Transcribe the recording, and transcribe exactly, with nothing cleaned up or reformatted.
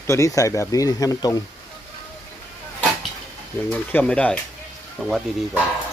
ตัวนี้ใส่แบบนี้นี่ให้มันตรง ยังยังเชื่อมไม่ได้ ต้องวัดดีๆก่อน